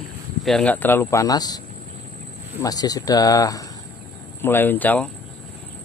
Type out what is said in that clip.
Biar nggak terlalu panas. Masih sudah mulai uncal.